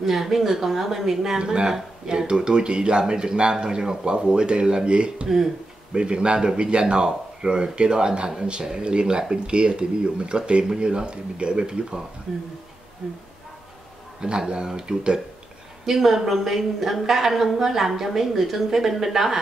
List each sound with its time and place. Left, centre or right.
0.0 s a woman's voice: centre
1.4 s speech: right
14.2 s speech: right
15.8 s a woman's voice: centre